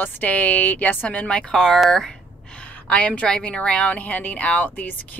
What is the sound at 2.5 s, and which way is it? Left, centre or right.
Speech, centre.